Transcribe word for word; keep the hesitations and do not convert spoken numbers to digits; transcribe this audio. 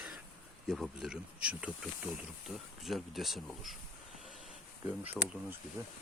Yapabilirim. İçine toprak doldurup da güzel bir desen olur. Görmüş olduğunuz gibi.